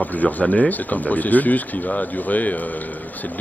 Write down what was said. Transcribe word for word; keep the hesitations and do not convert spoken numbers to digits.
Plusieurs années. C'est un processus qui va durer, euh, c'est le